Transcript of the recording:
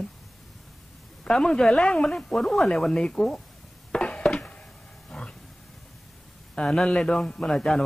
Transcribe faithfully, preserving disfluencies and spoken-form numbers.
ก็มึงช่วยแรงมันนี่ปวดหัวเลยวันนี้กู อ่านั่นเลยดวงมันอาจารย์.